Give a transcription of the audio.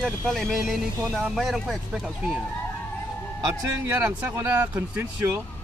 Ia gital MLA-niko na·a mairangko expect ka·soenga? An·ching ia Rangsakona constituency-o.